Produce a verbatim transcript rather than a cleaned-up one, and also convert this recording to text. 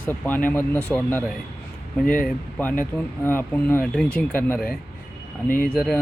असं पाण्यामधनं सोडणार आहे, म्हणजे पाण्यातून आपण ड्रिंचिंग करणार आहे. आणि जर.